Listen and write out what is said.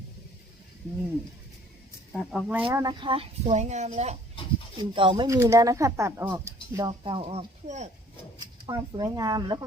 นี่ ตัดออกแล้วนะคะ สวยงามแล้ว กิ่งเก่าไม่มีแล้วนะคะ ตัดออกดอกเก่าออกเพื่อ ความสวยงามแล้วก็